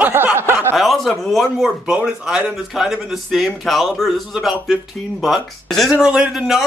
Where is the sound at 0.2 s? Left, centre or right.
Right.